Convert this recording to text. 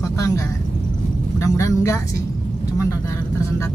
Kota enggak, mudah-mudahan enggak sih, cuman rada-rada tersendat.